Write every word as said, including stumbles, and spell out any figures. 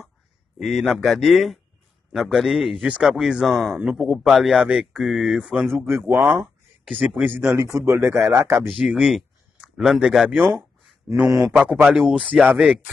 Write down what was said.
Et n'a regardé, n'a regardé jusqu'à présent, nous pouvons parler avec euh, Franzou Grégoire, qui c'est président Ligue football de Kaila, qui a géré l'Ande des Gabions. Nous pas parler aussi avec.